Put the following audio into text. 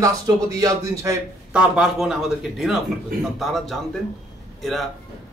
রাষ্ট্রপতি ইয়াজউদ্দিন সাহেব তার বাসভবনে আমাদেরকে ডিনার অফার করেন, কারণ তারা জানতেন এরা।